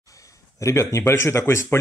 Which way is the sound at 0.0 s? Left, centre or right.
Left.